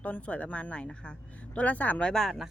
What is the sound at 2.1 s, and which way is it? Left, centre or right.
Speech, centre.